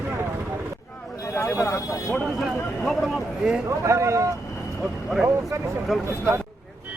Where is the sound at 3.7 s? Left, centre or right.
Right.